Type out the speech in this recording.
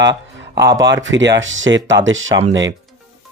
আবার ফিরে আসছে তাদের সামনে।